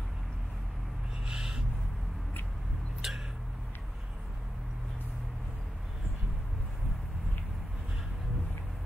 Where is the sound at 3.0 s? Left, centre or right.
Centre.